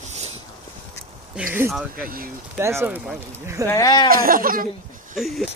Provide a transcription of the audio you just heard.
I'll get you. That's no, never mind. Yeah.